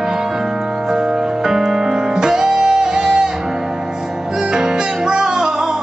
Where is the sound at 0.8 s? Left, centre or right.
Centre.